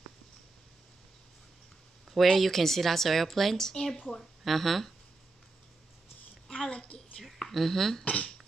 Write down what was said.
Where you can see lots of airplanes? Airport. Uh-huh. Alligator. Mm-hmm.